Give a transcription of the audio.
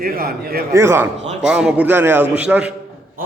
İğan. Bak ama burada ne yazmışlar?